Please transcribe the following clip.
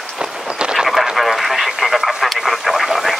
うちの会社の推進系が完全に狂ってますからね。